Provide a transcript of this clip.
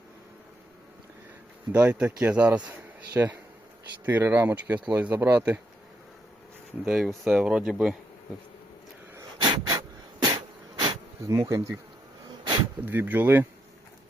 Дай таке, зараз ще 4 рамочки осталось забрати. Да і все, вроді би змухаємо ці дві бджоли.